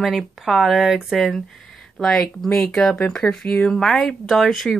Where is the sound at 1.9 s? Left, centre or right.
Centre.